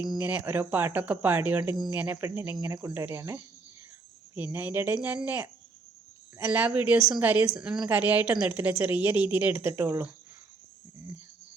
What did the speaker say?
ഇങ്ങനെ ഓരോ പാട്ടൊക്കെ പാടിയോണ്ട് ഇങ്ങനെ പെണ്ണിനെ ഇങ്ങനെ കൊണ്ടുവരികയാണ്. പിന്നെ അതിന്റെ ഇടയിൽ ഞാൻ എല്ലാ വീഡിയോസും അങ്ങനെ കാര്യമായിട്ടൊന്നും എടുത്തില്ല, ചെറിയ രീതിയിൽ എടുത്തിട്ടുള്ളൂ.